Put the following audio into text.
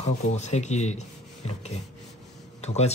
하고 색이 이렇게 두 가지.